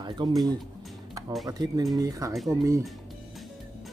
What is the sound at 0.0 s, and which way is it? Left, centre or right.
Speech, centre.